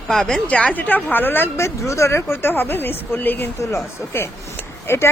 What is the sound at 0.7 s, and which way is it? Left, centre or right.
Speech, left.